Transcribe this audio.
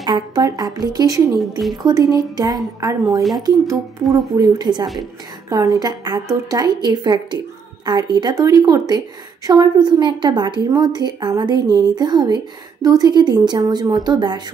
একবার অ্যাপ্লিকেশনেই দীর্ঘদিনের ট্যান আর ময়লা কিন্তু পুরোপুরি উঠে যাবে, কারণ এটা এতটাই এফেক্টিভ। আর এটা তৈরি করতে সবার প্রথমে একটা বাটির মধ্যে আমাদের নিয়ে নিতে হবে 2 থেকে 3 চামচ মতো বেসন।